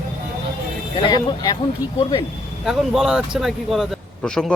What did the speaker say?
তাহলে এখন কি করবেন? এখন বলা যাচ্ছে না কি করা যায়। প্রসঙ্গ।